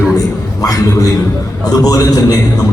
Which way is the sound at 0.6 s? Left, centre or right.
Left.